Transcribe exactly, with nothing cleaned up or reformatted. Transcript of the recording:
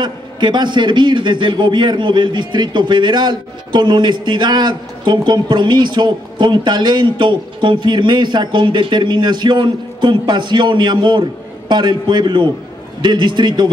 Que va a servir desde el gobierno del Distrito Federal con honestidad, con compromiso, con talento, con firmeza, con determinación, con pasión y amor para el pueblo del Distrito.